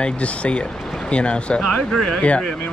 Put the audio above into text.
They just see it, you know. So No, I agree. I agree.